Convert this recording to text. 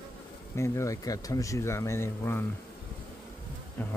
Man, they're like got ton of shoes on, man. They run.